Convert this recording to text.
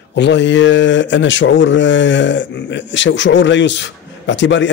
والله أنا شعور لا يوصف، باعتباري.